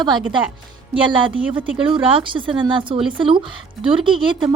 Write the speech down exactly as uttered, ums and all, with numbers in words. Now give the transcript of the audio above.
ವಾಗಿದೆ. ಎಲ್ಲ ದೇವತೆಗಳು ರಾಕ್ಷಸನನ್ನ ಸೋಲಿಸಲು ದುರ್ಗೆಗೆ ತಮ್ಮ.